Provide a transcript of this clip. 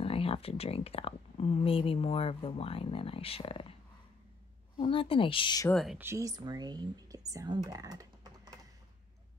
I have to drink that maybe more of the wine than I should. Well, not that I should. Jeez, Marie, you make it sound bad.